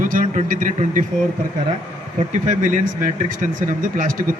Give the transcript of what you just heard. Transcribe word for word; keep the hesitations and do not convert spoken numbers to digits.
Two thousand twenty three twenty four ಪ್ರಕಾರ forty five millions metrics tons ನಮ್ಮದು plastic.